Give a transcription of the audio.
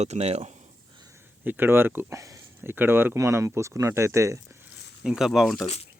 అవుతున్నాయో ఇక్కడ వరకు మనం పూసుకున్నట్టయితే ఇంకా బాగుంటుంది.